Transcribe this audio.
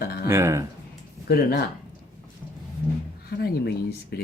예. 그러나 하나님의 inspiration.